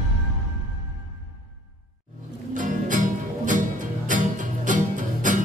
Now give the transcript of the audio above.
(no speech)